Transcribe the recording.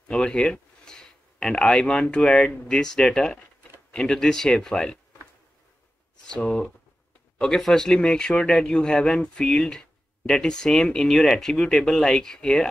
over here, and I want to add this data into this shapefile. So okay, firstly make sure that you have an field that is same in your attribute table. Like here